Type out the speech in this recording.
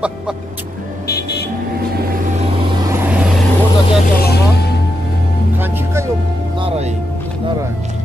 Вот такая голова. Канчика ё нараи? Нарай.